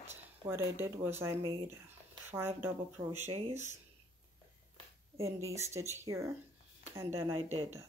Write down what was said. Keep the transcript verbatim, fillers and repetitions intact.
What I did was I made five double crochets in the stitch here, and then I did